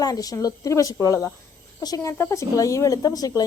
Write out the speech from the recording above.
പ്ലാന്റേഷനിൽ ഒത്തിരി പശുക്കളുള്ളതാണ്. പക്ഷെ ഇങ്ങനത്തെ പശുക്കളെ, ഈ വെളുത്ത പശുക്കളെ.